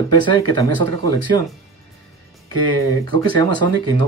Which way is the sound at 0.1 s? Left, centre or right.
Centre.